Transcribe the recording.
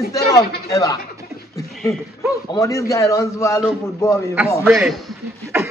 Instead of ever. Omo, this guy don swallow football before. I swear.